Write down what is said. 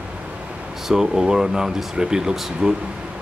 So overall now this rabbit looks good.